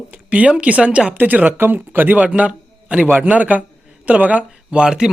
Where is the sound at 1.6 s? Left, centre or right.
Right.